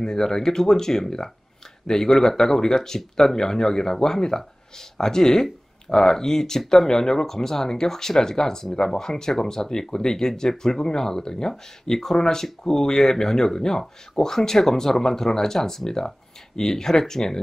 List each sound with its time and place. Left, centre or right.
0.0 s speech: centre